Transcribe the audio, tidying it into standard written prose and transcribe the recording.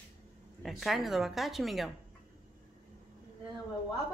É carne do abacate, Miguel? Não, é o